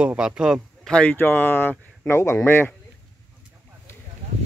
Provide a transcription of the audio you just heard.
Và thơm, thay cho nấu bằng me.